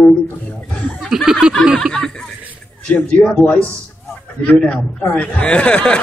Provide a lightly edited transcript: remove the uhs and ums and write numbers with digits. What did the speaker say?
Holy crap. Jim, do you have lice? You do now. All right.